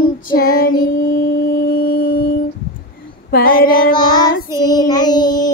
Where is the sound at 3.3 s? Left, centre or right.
Left.